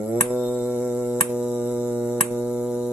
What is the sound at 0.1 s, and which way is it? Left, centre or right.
Hum, centre.